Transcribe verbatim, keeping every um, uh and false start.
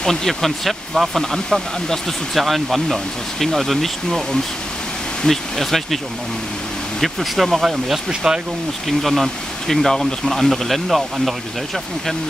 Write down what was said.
Und ihr Konzept war von Anfang an das des sozialen Wanderns. Es ging also nicht nur ums, nicht, erst recht nicht um, um Gipfelstürmerei, um Erstbesteigung, es ging, sondern es ging darum, dass man andere Länder, auch andere Gesellschaften kennenlernt.